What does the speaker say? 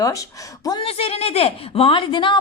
Bunun üzerine de valide ne